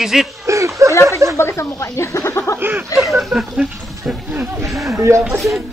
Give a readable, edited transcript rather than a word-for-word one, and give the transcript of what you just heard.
Is it? Ilapit mo baga sa mukha niya. Iya pa siya.